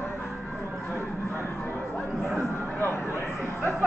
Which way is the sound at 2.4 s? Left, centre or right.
Left.